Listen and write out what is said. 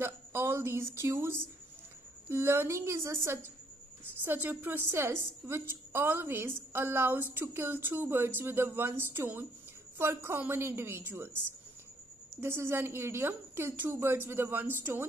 All these cues. Learning is such a process which always allows to kill two birds with a one stone for common individuals. This is an idiom, kill two birds with a one stone.